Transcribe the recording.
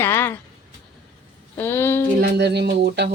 ಇಲ್ಲಾಂದ್ರೆ ನಿಮಗೆ ಊಟ.